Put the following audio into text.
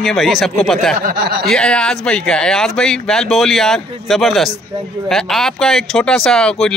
है भाई, सबको पता है। ये अयाज भाई का है। अयाज भाई, वेल बॉल यार, ज़बरदस्त है। आपका एक छोटा सा कोई।